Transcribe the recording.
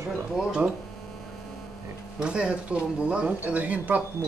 Poshtë. Kthehet këtu rrumbullak edhe hyn prapë.